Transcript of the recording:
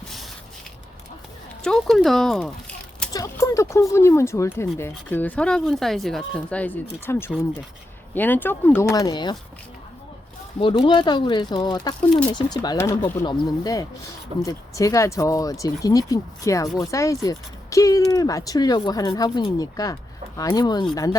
조금 더 큰 분이면 좋을 텐데, 그 설화분 사이즈 같은 사이즈도 참 좋은데 얘는 조금 농하네요. 뭐 롱하다고 그래서 딱 붙는 애 심지 말라는 법은 없는데, 이제 제가 저 지금 기니핑키하고 사이즈 키를 맞추려고 하는 화분이니까, 아니면 난다.